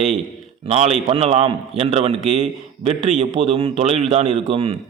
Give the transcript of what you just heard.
நாளை பண்ணலாம் என்றவனுக்கு வெற்றி எப்போதும் தொலைவில் தான் இருக்கும்.